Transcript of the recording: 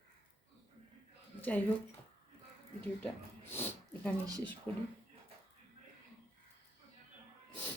যাই হোক, ভিডিওটা এখানে শেষ করি।